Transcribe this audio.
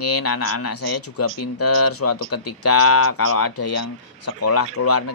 Anak-anak saya juga pinter, suatu ketika kalau ada yang sekolah ke luar.